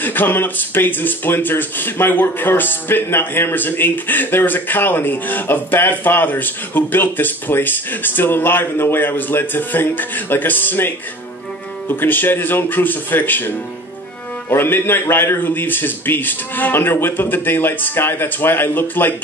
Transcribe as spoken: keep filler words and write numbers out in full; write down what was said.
Coming up spades and splinters, my workhorse spitting out hammers and ink. There is a colony of bad fathers who built this place, still alive in the way I was led to think, like a snake who can shed his own crucifixion, or a midnight rider who leaves his beast under whip of the daylight sky. That's why I looked like